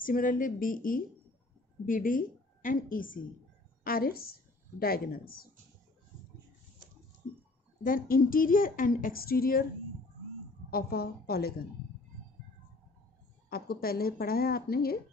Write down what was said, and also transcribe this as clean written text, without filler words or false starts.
Similarly, BE, BD and EC are its diagonals. Then interior and exterior of a polygon. आपको पहले पढ़ा है आपने ये।